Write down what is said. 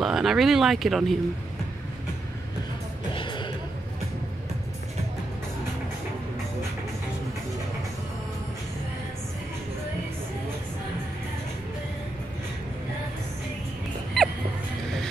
And I really like it on him.